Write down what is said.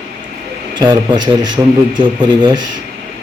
চারপাশের সৌন্দর্য পরিবেশ।